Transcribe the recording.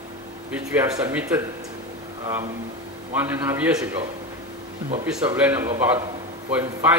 Which we have submitted 1.5 years ago for a piece of land of about 0.5